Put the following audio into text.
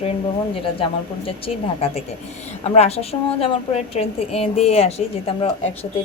Train ভ্রমণ, যেটা জামালপুর যাচ্ছি ঢাকা থেকে। আমরা আসার সময় জামালপুরের ট্রেন দিয়ে আসি, যেহেতু আমরা একসাথে।